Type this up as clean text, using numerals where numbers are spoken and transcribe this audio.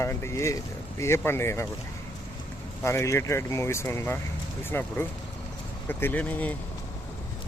అంటే ఏ ఏ పండుగ అయినా కూడా దాని రిలేటెడ్ మూవీస్ ఉన్నా చూసినప్పుడు ఒక తెలియని.